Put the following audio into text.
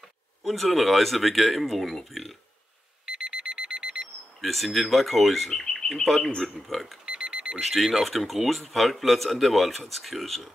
Unseren Reisewecker im Wohnmobil. Wir sind in Waghäusel in Baden-Württemberg und stehen auf dem großen Parkplatz an der Wallfahrtskirche.